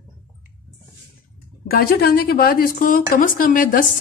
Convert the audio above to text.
गाजर डालने के बाद इसको कम से कम मैं 10